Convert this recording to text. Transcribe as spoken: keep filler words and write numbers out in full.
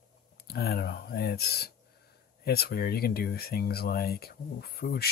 I don't know. It's, it's weird. You can do things like ooh, food.